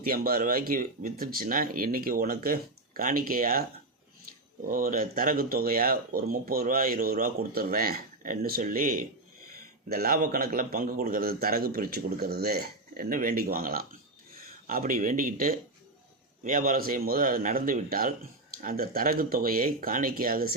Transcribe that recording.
150 ரூபாய்க்கு விற்றுச்சுன்னா இன்றைக்கி உனக்கு காணிக்கையாக ஒரு தரகு தொகையாக ஒரு 30 ரூபா 20 ரூபா கொடுத்துட்றேன் என்று சொல்லி இந்த லாப கணக்கில் பங்கு கொடுக்கறது, தரகு பிரித்து கொடுக்கறது என்று வேண்டிக்குவாங்களாம். அப்படி வேண்டிக்கிட்டு வியாபாரம் செய்யும்போது அது நடந்து விட்டால் அந்த தரகு தொகையை காணிக்கையாக.